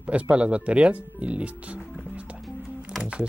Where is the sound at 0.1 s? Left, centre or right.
Centre.